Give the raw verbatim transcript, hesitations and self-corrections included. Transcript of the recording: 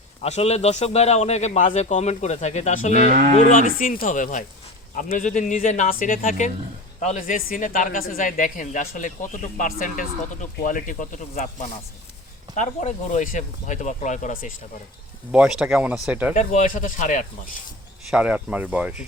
আসলে দর্শক ভাইরা অনেকে বাজে কমেন্ট করে থাকে, তা আসলে গরু আগে চিনতে হবে ভাই। আপনি যদি নিজে না চিনে থাকেন তাহলে যে চিনে তার কাছে যাই দেখেন যে আসলে কতটুকু পার্সেন্টেজ, কতটুকু কোয়ালিটি, কতটুকু জাতমান আছে, তারপরে গরু এসে হয়তো বা ক্রয় করার চেষ্টা করে। বয়সটা কেমন আছে এটার? এটার বয়স হতো সাড়ে আট মাস। সাড়ে আট মাস বয়স।